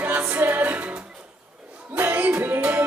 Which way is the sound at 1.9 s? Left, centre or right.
Right.